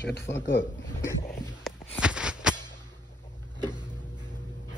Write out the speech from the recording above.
Shut the fuck up.